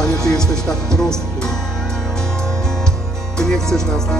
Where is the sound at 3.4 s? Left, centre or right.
Centre.